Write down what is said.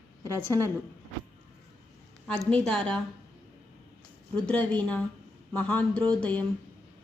రచనలు: అగ్నిధార, రుద్రవీణ, మహాంధ్రోదయం.